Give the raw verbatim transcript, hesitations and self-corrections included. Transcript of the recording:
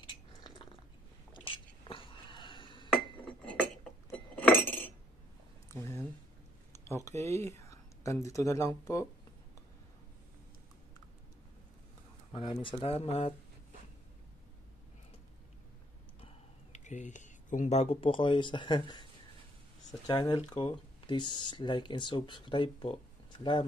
Ayan. Okay. Nandito na lang po. Maraming salamat. Okay. Kung bago po kayo sa, sa channel ko, please like and subscribe po. Salamat.